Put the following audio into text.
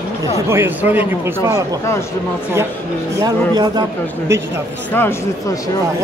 Moje zdrowie nie pozwala, bo każdy ma coś. Ja lubię, Adam, być na wystawie. Każdy coś robi.